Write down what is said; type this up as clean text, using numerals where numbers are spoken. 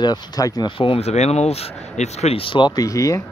Taking the forms of animals. It's pretty sloppy here.